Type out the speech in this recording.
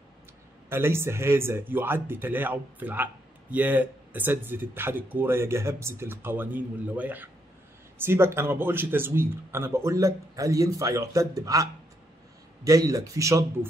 أليس هذا يعد تلاعب في العقد يا أساتذة اتحاد الكورة، يا جهابزه القوانين واللوائح؟ سيبك، أنا ما بقولش تزوير، أنا بقول لك هل ينفع يعتد بعقد جاي لك فيه شطب؟